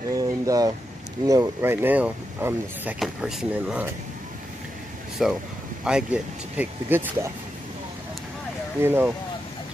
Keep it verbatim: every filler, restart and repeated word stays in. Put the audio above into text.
And, uh, you know, right now, I'm the second person in line. So I get to pick the good stuff. You know,